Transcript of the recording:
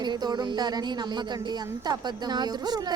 మీకు తోడుంటారని నమ్మకండి, అంత అబద్ధం. నా దృష్టిలో.